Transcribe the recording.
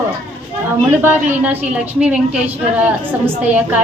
ಮುಳುಬಾಗಿಲಿನ ಶ್ರೀ ಲಕ್ಷ್ಮೀ ವೆಂಕಟೇಶ್ವರ ಸಂಸ್ಥೆಯ.